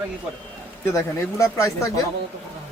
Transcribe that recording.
দেখেন, এগুলা প্রাইস থাকবে।